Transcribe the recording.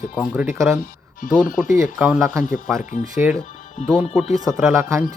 काँक्रिटीकरण, 2 कोटी 51 लाखांचे parking shed, 2 कोटी 17 लाखांचे.